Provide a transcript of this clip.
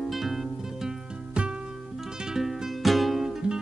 (no speech)